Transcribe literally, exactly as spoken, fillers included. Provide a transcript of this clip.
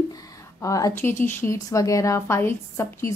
अच्छी अच्छी शीट्स वगैरह, फाइल्स, सब चीज़।